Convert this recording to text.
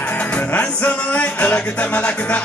Hän sanoi, äläkytä, mäläkytä.